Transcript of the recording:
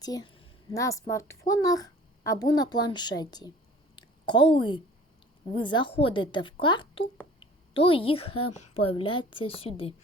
На смартфонах або на планшеті. Коли ви заходите в карту, то їх появляється сюди.